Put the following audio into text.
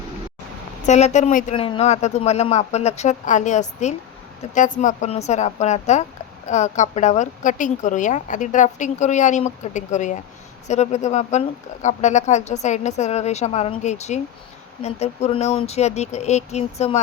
चला तर मैत्रिणींनो, आता तुम्हाला मापं लक्षात आले असतील तर त्याच मापानुसार आपण आता कापडावर कटिंग करूया. आधी ड्राफ्टिंग करूया आणि मग कटिंग करूया. सर्वप्रथम आपण कापडाला खालच्या साईडने सरळ रेषा मारून घ्यायची. नंतर पूर्ण उंची अधिक 1 इंच.